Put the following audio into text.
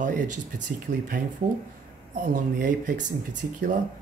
Edge is particularly painful, along the apex in particular.